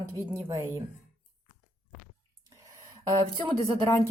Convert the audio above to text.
Від Нівеї. В цьому дезодоранті